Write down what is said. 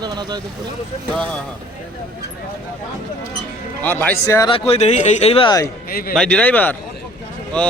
আমার ভাই চেহারা কই দেই? এই ভাই, ভাই ড্রাইভার। ও।